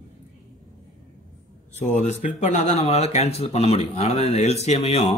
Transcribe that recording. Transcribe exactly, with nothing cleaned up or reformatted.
So அதை split பண்ணால் தான் நம்மளால் கேன்சல் பண்ண முடியும். அதனால தான் இந்த எல்சிஎம்மையும்.